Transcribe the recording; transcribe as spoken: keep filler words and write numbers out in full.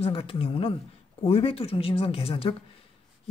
같은 경우는 고유벡터 중심선 계산, 즉.